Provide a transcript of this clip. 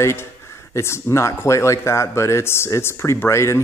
It's not quite like that, but it's pretty bright in